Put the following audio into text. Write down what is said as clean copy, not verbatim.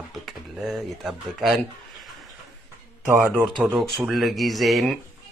ይጠብቀን። ተዋሕዶ ኦርቶዶክስ ሁል ጊዜም።